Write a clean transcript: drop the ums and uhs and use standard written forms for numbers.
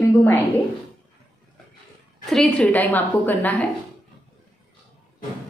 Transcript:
में घुमाएंगे। 3 3 टाइम आपको करना है।